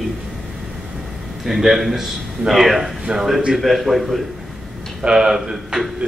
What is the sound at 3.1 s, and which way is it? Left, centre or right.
Speech, right.